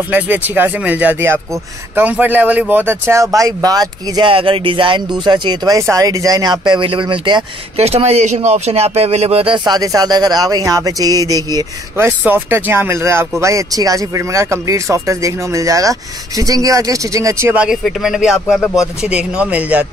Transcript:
Softness भी अच्छी खासी मिल जाती है आपको, कंफर्ट लेवल भी बहुत अच्छा है। और भाई बात की जाए अगर डिज़ाइन दूसरा चाहिए तो भाई सारे डिज़ाइन यहाँ पे अवेलेबल मिलते हैं, कस्टमाइजेशन का ऑप्शन यहाँ पे अवेलेबल होता है। साथ ही साथ अगर आप यहाँ पे चाहिए देखिए तो भाई सॉफ्ट टच यहाँ मिल रहा है आपको, भाई अच्छी खासी फिटमेंट का complete soft touch देखने को मिल जाएगा। स्टिचिंग की बात करें स्टिचिंग अच्छी है, बाकी फिटमेंट भी आपको यहाँ पे बहुत अच्छी देखने को मिल जाती है।